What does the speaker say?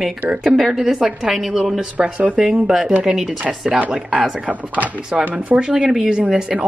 Maker compared to this like tiny little Nespresso thing, but I feel like I need to test it out like as a cup of coffee. So I'm unfortunately gonna be using this, and